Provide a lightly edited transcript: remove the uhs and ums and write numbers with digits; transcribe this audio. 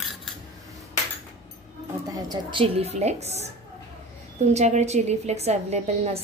आता ह्याच्यात chilli flakes, तुमच्याकडे chilli flakes available नसेल.